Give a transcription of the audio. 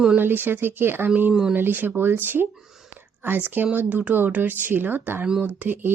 Mona Lisa থেকে আমি Mona Lisa বলছি। আজকে আমার দুটো অর্ডার ছিল, তার মধ্যে এই।